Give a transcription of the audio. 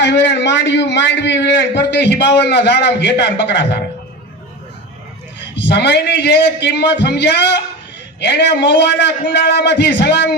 વીણે, માંડવી વીણે, પરદેશી બાવળના ઝાડામાં ઘેટા બકરા સારે. સમયની જે કિંમત સમજ્યા એને મહુવાના કુંડાળામાંથી સલાંગ.